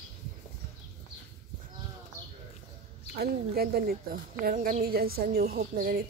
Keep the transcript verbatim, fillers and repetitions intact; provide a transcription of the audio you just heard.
Ang ganda nito. Meron kami dyan sa New Hope na ganito.